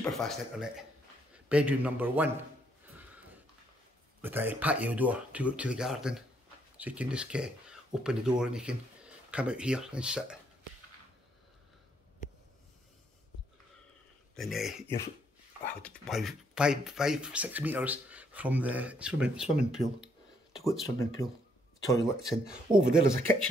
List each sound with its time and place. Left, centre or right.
0.0 s a man's voice: centre
4.2 s speech: centre
12.2 s a sound: left
14.3 s speech: centre
22.3 s speech: centre